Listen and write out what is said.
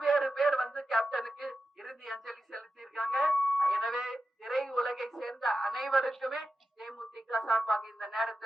பல்வேறு பேர் வந்து கேப்டனுக்கு இறுதி அஞ்சலி செலுத்தியிருக்காங்க. எனவே திரை உலகை சேர்ந்த அனைவருக்குமே தேமுதிக சார்பாக இந்த நேரத்தில்.